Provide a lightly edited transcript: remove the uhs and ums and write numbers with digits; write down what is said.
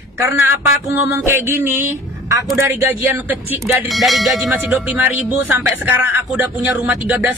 Karena apa aku ngomong kayak gini? Aku dari gajian kecil, dari gaji masih 25 ribu sampai sekarang aku udah punya rumah 13.